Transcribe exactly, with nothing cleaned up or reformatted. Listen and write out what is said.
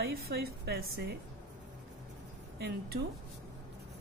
Five five paise into.